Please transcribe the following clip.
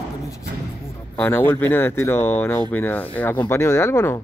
A Nahuel Pineda, estilo Nahuel Pineda. ¿Acompañado de algo o no?